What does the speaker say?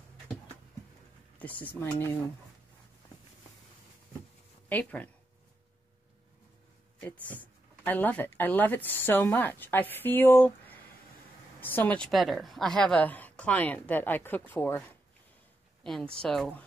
This is my new apron. I love it. I love it so much. I feel so much better. I have a client that I cook for, and so